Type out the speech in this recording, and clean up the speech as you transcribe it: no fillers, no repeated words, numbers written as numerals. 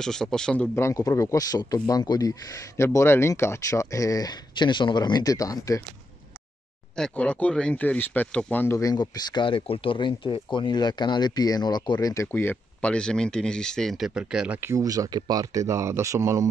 Adesso sta passando il branco proprio qua sotto, il banco di alborelle in caccia, e ce ne sono veramente tante. Ecco la corrente rispetto a quando vengo a pescare col torrente con il canale pieno, la corrente qui è palesemente inesistente perché la chiusa che parte da Somma